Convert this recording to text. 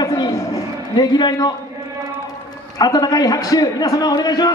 にねぎらいの温かい拍手、皆様お願いします。